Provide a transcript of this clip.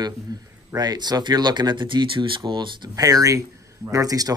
Right. So if you're looking at the D2 schools, the Perry, Northeast